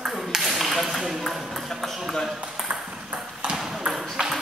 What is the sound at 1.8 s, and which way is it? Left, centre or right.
Ping, centre.